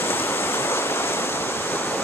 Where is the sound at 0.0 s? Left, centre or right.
Left.